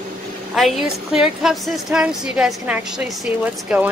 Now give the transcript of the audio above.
I use clear cups this time so you guys can actually see what's going.